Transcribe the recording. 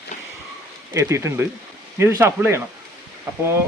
എത്തിയിട്ടുണ്ട്. ഇനി ഇത് ഷഫിൾ ചെയ്യണം. അപ്പോൾ